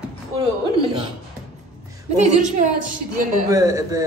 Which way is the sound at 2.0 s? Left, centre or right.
Right.